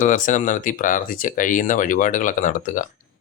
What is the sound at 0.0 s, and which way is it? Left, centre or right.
Speech, left.